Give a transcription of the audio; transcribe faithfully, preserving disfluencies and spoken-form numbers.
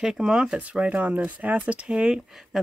Take them off, it's right on this acetate. Now